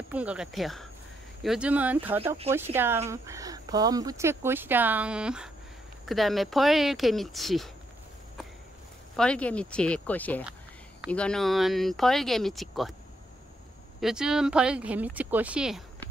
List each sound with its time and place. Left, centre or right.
0.1 s speech: centre
2.2 s speech: right
2.5 s speech: centre
9.1 s speech: centre
14.0 s speech: centre